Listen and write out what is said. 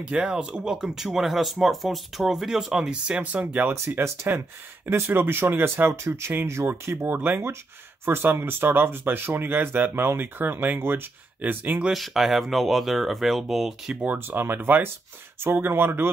Gals, welcome to one of How to Smartphones tutorial videos on the Samsung Galaxy S10. In this video, I'll be showing you guys how to change your keyboard language. First, I'm going to start off just by showing you guys that my only current language is English. I have no other available keyboards on my device. So what we're going to want to do